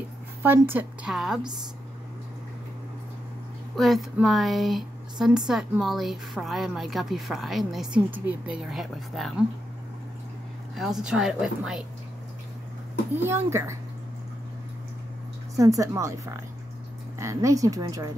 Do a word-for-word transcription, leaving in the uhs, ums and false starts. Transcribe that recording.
Fun Tip Tabs with my Sunset Molly Fry and my Guppy Fry, and they seem to be a bigger hit with them. I also tried it with my younger Sunset Molly Fry, and they seem to enjoy it.